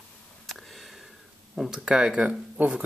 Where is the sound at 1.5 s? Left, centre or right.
Centre.